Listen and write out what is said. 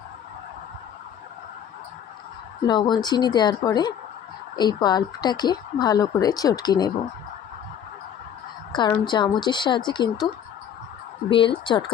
লবণ চিনি দেওয়ার পরে এই পাল্পটাকে ভালো করে চটকে নেব, কারণ চামচের সাহায্যে কিন্তু বেল চটকা।